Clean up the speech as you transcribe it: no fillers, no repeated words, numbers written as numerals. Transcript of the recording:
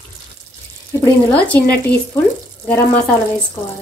ఇప్పుడు ఇందులో చిన్న టీ స్పూన్ గరం మసాలా వేసుకోవాలి.